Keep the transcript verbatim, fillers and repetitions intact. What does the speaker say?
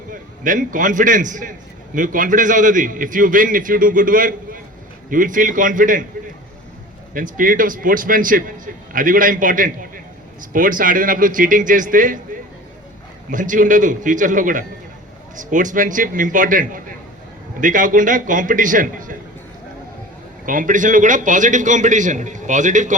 Then confidence, మీకు confidence అవుతుంది. If you win, if you do good work, you will feel confident. Then spirit of sportsmanship, అది కూడా important. Sports ఆడినప్పుడు cheating చేస్తే మంచిగా ఉండదు ఫ్యూచర్లో కూడా. Sportsmanship important. అది కాకుండా కాంపిటీషన్, కాంపిటీషన్లో కూడా positive competition, positive.